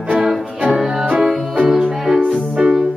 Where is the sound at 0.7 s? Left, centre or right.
Centre.